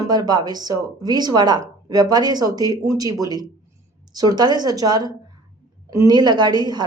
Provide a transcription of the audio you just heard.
Number 2220 વાળા વેપારીએ સૌથી ઊંચી બોલી 47,000ની લગાડી.